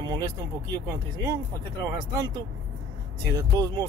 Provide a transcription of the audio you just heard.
Molesta un poquillo cuando te dicen, no, ¿para qué trabajas tanto? Si de todos modos.